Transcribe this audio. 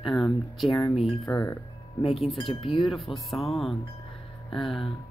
Jeremy for making such a beautiful song.